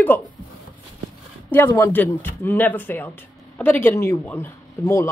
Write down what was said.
You go. The other one didn't. Never failed. I better get a new one with more